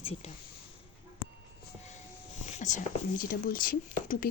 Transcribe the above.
সিটা। আচ্ছা, আমি যেটা বলছি, টুপি।